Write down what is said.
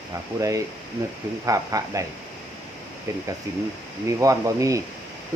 ถ้าผู้ใดนึกถึงภาพพระได้ เป็นกสิณ นิวรณ์บ่มี ค